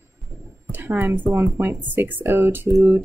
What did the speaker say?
times the 1.602